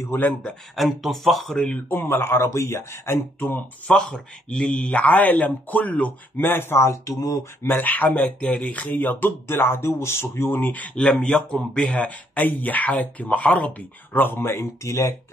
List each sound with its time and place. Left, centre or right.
0.0 s a man's voice: left
0.7 s speech: centre
1.9 s a man's voice: left
3.8 s speech: centre; by 7.3 s left
7.6 s speech: left
8.1 s speech: centre
8.6 s speech: left
11.0 s speech: centre; by 15.1 s left